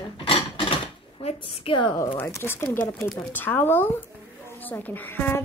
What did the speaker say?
Let's go. I'm just gonna get a paper towel so I can have